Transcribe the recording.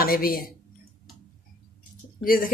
भी हैं। ये।